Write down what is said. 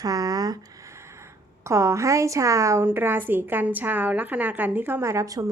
คะ ขอให้ชาวราศีกันย์ชาวลัคนากันย์ที่เข้ามารับชม